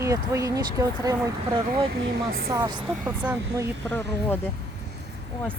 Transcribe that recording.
І твої ніжки отримують природній масаж стопроцентної природи. Ось.